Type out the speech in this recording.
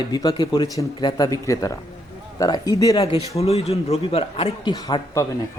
বিপাকে পড়েছেন ক্রেতা বিক্রেতারা। তারা ঈদের আগে 16 জুন রবিবার আরেকটি হাট পাবেন এখন।